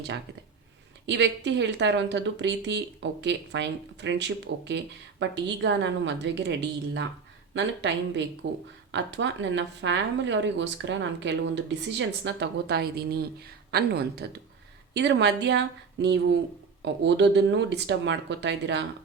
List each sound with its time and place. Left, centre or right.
1.0 s speech: right